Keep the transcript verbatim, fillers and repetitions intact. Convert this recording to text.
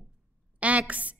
X